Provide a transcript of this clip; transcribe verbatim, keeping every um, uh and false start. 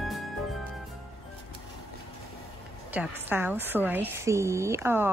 จับสาวสวยสีออก